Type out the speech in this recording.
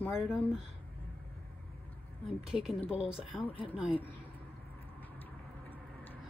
Martyrdom. I'm taking the bowls out at night.